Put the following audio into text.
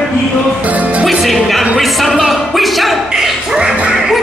We sing and we samba, we shout.